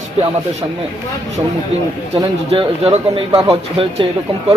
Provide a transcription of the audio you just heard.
আসবে আমাদের সামনে সম্মুখীন চ্যালেঞ্জ যেরকম এইবার হয়েছে এরকম।